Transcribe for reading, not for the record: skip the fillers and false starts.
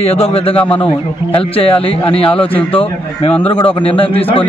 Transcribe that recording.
ఏదో ఒక విధంగా మనం హెల్ప్ చేయాలి అని ఆలోచనతో మేమందరం కూడా ఒక నిర్ణయం తీసుకొని.